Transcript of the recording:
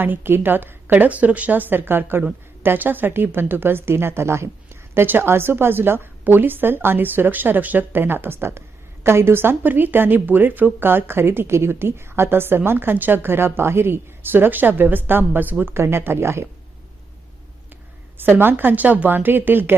आणि केंद्रात कडक सुरक्षा सरकारकडून त्याच्यासाठी बंदोबस्त देण्यात आला आहे. त्याच्या आजूबाजूला पोलीस दल आणि सुरक्षा रक्षक तैनात असतात. काही दिवसांपूर्वी त्याने bullet proof car खरेदी केली होती. आता सलमान खानच्या घराबाहेरही सुरक्षा व्यवस्था मजबूत करण्यात आली आहे. सलमान खानच्या वांद्रे येथील.